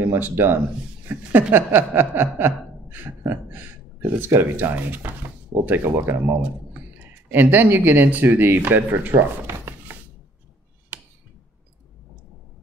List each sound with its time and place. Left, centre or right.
0.0 s speech: right